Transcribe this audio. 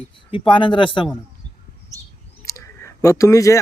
ही पानंद रस्ता म्हणून. मग तुम्ही जे